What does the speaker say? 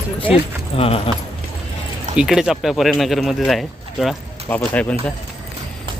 हां, इकडेच आपल्या पर्यनगरमध्येच आहे पुतळा बाबासाहेबांचा.